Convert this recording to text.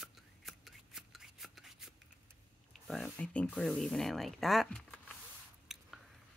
But I think we're leaving it like that.